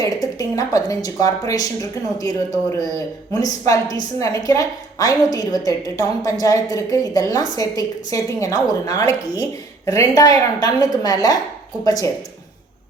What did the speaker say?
எடுத்துக்கிட்டிங்கன்னா 15 கார்பரேஷன் இருக்குது, 121 முனிசிபாலிட்டிஸ்ன்னு நினைக்கிறேன், 528 டவுன் பஞ்சாயத்து இருக்குது. இதெல்லாம் சேர்த்திங்கன்னா ஒரு நாளைக்கு 2000 டன்னுக்கு மேலே குப்பை சேருது.